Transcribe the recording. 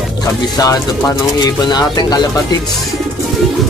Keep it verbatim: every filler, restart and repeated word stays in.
Kabisado pa ng ibon natin, kalapatids.